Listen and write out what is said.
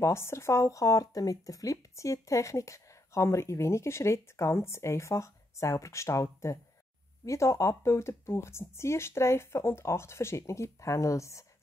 Wasserfallkarte mit der Flipzieh-Technik kann man in wenigen Schritten ganz einfach selber gestalten. Wie hier abgebildet, braucht es einen Ziehstreifen und 8 verschiedene Panels.